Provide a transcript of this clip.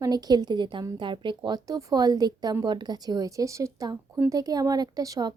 মানে খেলতে যেতাম। তারপরে কত ফল দেখতাম বটগাছে হয়েছে, সে তখন থেকে আমার একটা শখ।